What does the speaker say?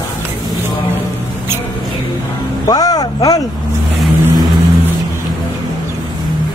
Pa, Han.